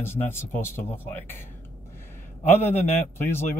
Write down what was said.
Is not supposed to look like. Other than that, please leave